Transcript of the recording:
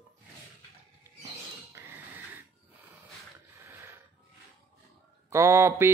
Kopi.